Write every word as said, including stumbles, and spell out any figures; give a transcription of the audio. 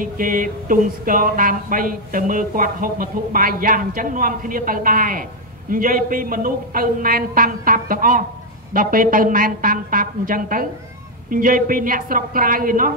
គេទុំស្គរដើម្បីទៅមើលគាត់ហូបមធុបាយយ៉ាអញ្ចឹងនាំគ្នាទៅដែរ។ និយាយពីមនុស្សទៅណែនតាន់តាប់ទាំងអស់ ដល់ពេលទៅណែនតាន់តាប់អញ្ចឹងទៅ និយាយពីអ្នកស្រុកក្រៅឯណោះ។